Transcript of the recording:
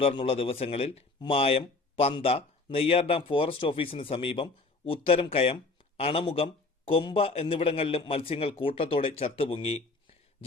തുടർന്നുള്ള ദിവസങ്ങളിൽ മായം, പന്ത, നെയ്യാർഡാം ഫോറസ്റ്റ് ഓഫീസിന് സമീപം, ഉത്തരം കയം, അണമുഖം, കൊമ്പ എന്നിവിടങ്ങളിലും മത്സ്യങ്ങൾ കൂട്ടത്തോടെ ചത്തുപൊങ്ങി.